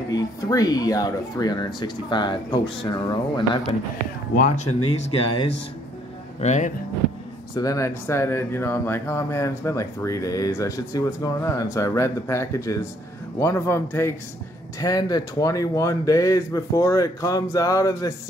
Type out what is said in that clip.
3 out of 365 posts in a row, and I've been watching these guys, right? So then I decided, you know, I'm like, oh man, it's been like 3 days. I should see what's going on. So I read the packages. One of them takes 10 to 21 days before it comes out of the